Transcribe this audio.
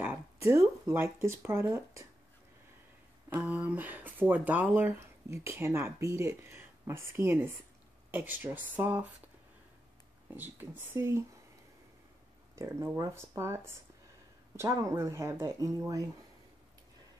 I do like this product. For $1, you cannot beat it. My skin is extra soft, as you can see. There are no rough spots, which I don't really have that anyway.